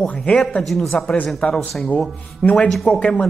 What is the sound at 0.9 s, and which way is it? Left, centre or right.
Speech, centre.